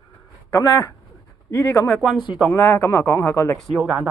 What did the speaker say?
咁咧，呢啲咁嘅軍事洞咧，咁啊講下個歷史好簡單。